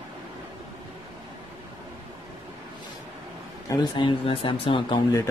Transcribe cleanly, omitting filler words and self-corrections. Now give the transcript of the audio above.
I will sign in with my Samsung account later.